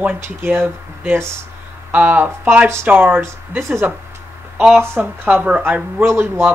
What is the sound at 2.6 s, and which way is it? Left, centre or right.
Speech, right.